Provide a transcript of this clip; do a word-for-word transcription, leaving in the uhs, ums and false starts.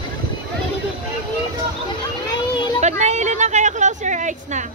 Pag nahilo na kayo, close your eyes na.